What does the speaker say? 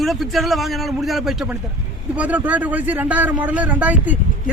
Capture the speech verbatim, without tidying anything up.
கூட ஃபிக்ஸடில் வாங்க, என்னால் முடிஞ்சாலும் பெஸ்ட்டாக பண்ணி தரேன். இது பார்த்தீங்கன்னா டொயோட்டா குவாலிஸ் ரெண்டாயிரம் மாடல், ரெண்டாயிரத்தி.